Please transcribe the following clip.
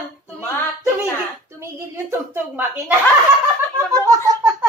Makina. Tumigil yung tugtog, makina.